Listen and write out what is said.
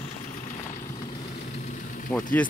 Вот, есть.